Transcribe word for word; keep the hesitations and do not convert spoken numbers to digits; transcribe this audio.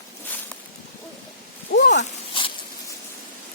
О!